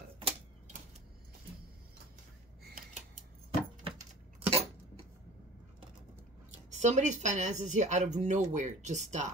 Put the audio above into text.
Somebody's finances here out of nowhere just stopped.